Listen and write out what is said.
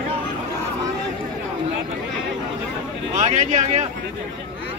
आ गया जी, आ गया।